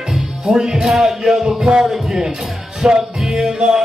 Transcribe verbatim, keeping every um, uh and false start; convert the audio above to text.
Green hat, yellow cardigan, Chuck D and